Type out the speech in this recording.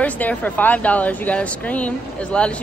First there for $5. You gotta scream as loud as you